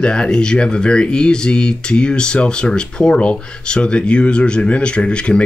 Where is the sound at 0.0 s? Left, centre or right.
Centre.